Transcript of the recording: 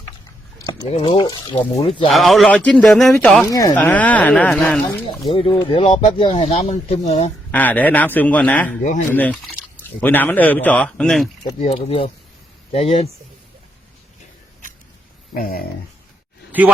เดี๋ยวก็รู้ว่าหมูหรือจ่า เอารอยจิ้มเดิมได้ไหมพี่จ๋อ เนี่ย น่า อันนี้เดี๋ยวไปดูเดี๋ยวรอแป๊บเดียวให้น้ำมันซึมเลยนะ เดี๋ยวให้น้ำซึมก่อนนะ เดี๋ยวให้ นิดนึงโอ้ยน้ำมันเออพี่จ๋อนิดนึง แป๊บเดียวแป๊บเดียวใจเย็นแหม ที่